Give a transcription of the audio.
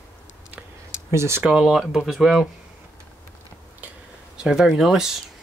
There's a skylight above as well. So very nice.